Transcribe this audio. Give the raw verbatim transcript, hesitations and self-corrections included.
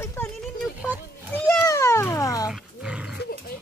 Ito ninyo patya.